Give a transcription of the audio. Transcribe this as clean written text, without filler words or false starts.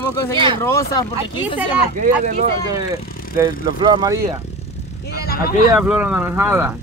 Vamos a conseguir rosas porque aquí se llama. Aquella de la flor amarilla. Aquella de flor anaranjada.